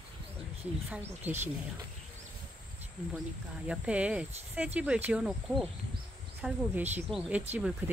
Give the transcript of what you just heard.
어르신이 살고 계시네요. 지금 보니까 옆에 새 집을 지어놓고 살고 계시고 옛집을 그대로.